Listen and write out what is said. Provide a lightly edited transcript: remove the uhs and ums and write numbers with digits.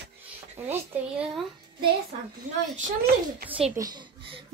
En este video de Santino y Yamil. Sí.